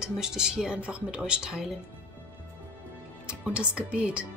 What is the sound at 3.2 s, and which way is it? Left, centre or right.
A woman's voice, centre.